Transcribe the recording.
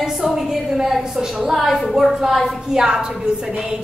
And so we gave them like a social life, a work life, key attributes, an age.